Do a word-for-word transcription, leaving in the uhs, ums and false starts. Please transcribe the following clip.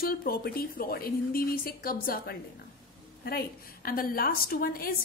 Property fraud. In Hindi we say कब्जा कर लेना, right? And the last one is